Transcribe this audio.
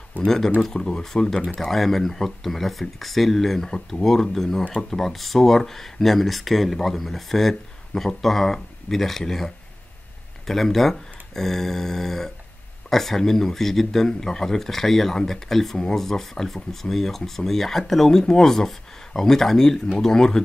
ونقدر ندخل جوه ال folder نتعامل، نحط ملف ال Excel، نحط Word، نحط بعض الصور، نعمل scan لبعض الملفات نحطها بداخلها. الكلام ده أسهل منه مفيش جدا. لو حضرتك تخيل عندك 1000 موظف، 1500، 500، حتى لو 100 موظف أو 100 عميل، الموضوع مرهق.